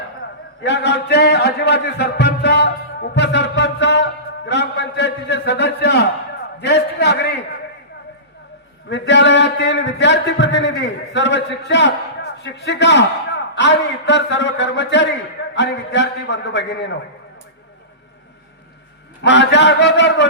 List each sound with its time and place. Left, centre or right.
0.6 s a man's voice: left
8.9 s a man's voice: left
19.2 s a man's voice: left